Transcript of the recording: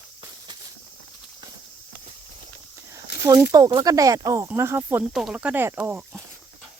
ฝนตกแล้วก็แดดออกนะคะ ฝนตกแล้วก็แดดออก